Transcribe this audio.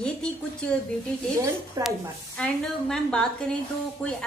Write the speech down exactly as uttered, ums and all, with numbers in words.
ये थी कुछ beauty tips. Gel primer. And ma'am बात करें तो कोई।